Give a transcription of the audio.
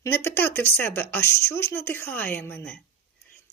Не питати в себе, а що ж надихає мене?